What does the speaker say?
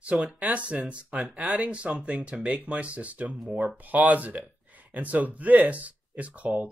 So in essence, I'm adding something to make my system more positive. And so this is called